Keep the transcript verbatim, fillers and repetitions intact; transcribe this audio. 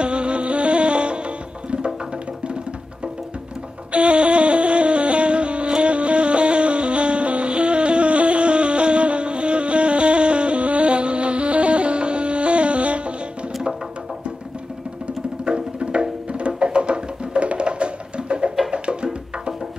(no speech)